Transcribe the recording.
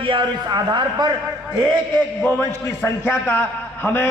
और इस आधार पर एक एक गोवंश की संख्या का हमें।